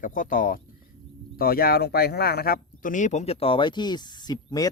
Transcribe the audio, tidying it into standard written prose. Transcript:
กับข้อต่อ ต่อยาวลงไปข้างล่างนะครับ ตัวนี้ผมจะต่อไว้ที่ 10 เมตร